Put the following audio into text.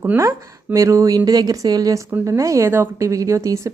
మీరు ఇంటి దగ్గర సేల్ చేసుకుంటూనే ఏదో ఒకటి వీడియో తీసి.